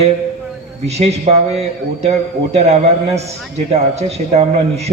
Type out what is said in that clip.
বিশেষভাবে voter awareness যেটা আছে সেটা আমরা নিশ্চয়ই।